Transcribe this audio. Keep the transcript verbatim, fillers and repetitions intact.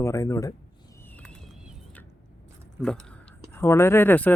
പറയുന്നത് ഇവിടെ. ഉണ്ടോ, വളരെ രസ.